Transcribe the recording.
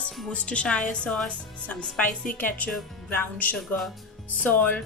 Worcestershire sauce, some spicy ketchup, brown sugar, salt.